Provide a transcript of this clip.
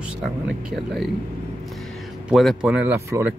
A mano izquierda ahí. Puedes poner las flores.